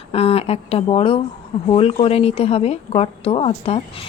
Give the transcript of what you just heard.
একটা বড় হোল করে নিতে হবে, গর্ত অর্থাৎ।